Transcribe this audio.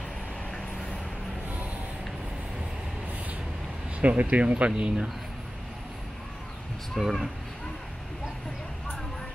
So ito yung kanina restaurant.